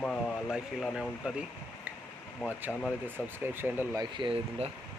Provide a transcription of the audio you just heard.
మా లైఫ్ ఇలానే ఉంటుంది. మా ఛానల్ అయితే సబ్స్క్రైబ్ చేయండి, లైక్ చేయండి.